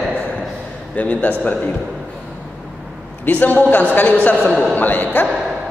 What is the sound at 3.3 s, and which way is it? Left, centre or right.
A man's voice, left.